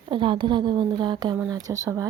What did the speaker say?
রাধে রাধে বন্ধুরা, কেমন আছো সবাই?